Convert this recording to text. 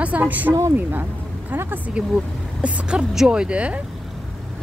Narsani tushuna olmayman. Qanaqasiga bu isqirt joyda.